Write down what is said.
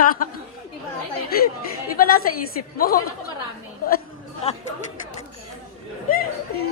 Iba nasa isip mo. Ako marami.